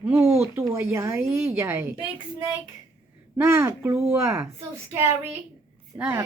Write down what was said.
งูตัวใหญ่ใหญ่ Big snake. น่ากลัว So scary. น่า